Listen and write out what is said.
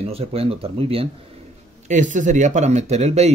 No se puede notar muy bien. Este sería para meter el vehículo.